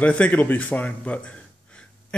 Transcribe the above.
I think it'll be fine, but.